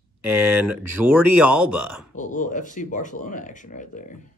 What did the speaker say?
And Jordi Alba. A little FC Barcelona action right there.